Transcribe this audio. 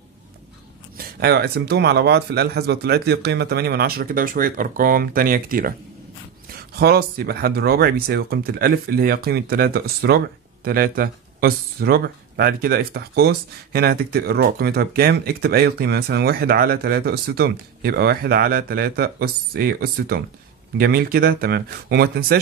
أيوه قسمتهم على بعض في الآلة الحاسبة طلعت لي قيمة 8 من 10 كده وشوية أرقام تانية كتيرة. خلاص يبقى الحد الرابع بيساوي قيمة الألف اللي هي قيمة 3 أس ربع، 3 أس ربع. بعد كده افتح قوس، هنا هتكتب الراء قيمتها بكام، اكتب أي قيمة مثلا 1 على 3 أس تمن، يبقى 1 على 3 أس إيه؟ أس تمن. جميل كده تمام. وما تنساش.